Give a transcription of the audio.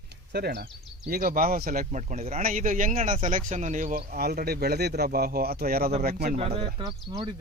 ಸರಿ ಅಣ್ಣ, ಈಗ ಬಾಹೋ ಸೆಲೆಕ್ಟ್ ಮಾಡ್ಕೊಂಡಿದ್ರೆ ಅಣ್ಣ, ಇದು ಹೆಂಗಣ್ಣ ಸೆಲೆಕ್ಷನ್? ನೀವು ಆಲ್ರೆಡಿ ಬೆಳೆದಿದ್ರ ಬಾಹೋ ಅಥವಾ ಯಾರಾದರೂ ರೆಕಮೆಂಡ್ ಮಾಡಿದ್ರ? ಕ್ರಾಪ್ಸ್ ನೋಡಿದ್ದೆ.